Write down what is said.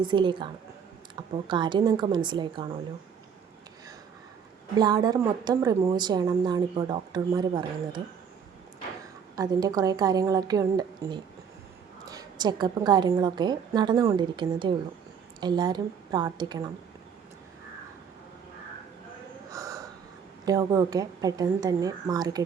സിയിലേക്കാണ്. അപ്പോൾ കാര്യം നിങ്ങൾക്ക് മനസ്സിലായി കാണുമല്ലോ. ബ്ലാഡർ മൊത്തം റിമൂവ് ചെയ്യണം എന്നാണ് ഇപ്പോൾ ഡോക്ടർമാർ പറയുന്നത്. അതിൻ്റെ കുറേ കാര്യങ്ങളൊക്കെ ഉണ്ട്. ഇനി ചെക്കപ്പും കാര്യങ്ങളൊക്കെ നടന്നുകൊണ്ടിരിക്കുന്നതേ ഉള്ളൂ. എല്ലാവരും പ്രാർത്ഥിക്കണം, രോഗമൊക്കെ പെട്ടെന്ന് തന്നെ മാറിക്കിട്ട.